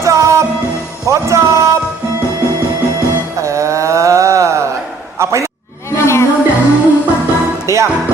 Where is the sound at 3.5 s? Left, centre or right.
Right.